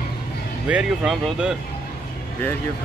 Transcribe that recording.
Where you from, brother? Where you?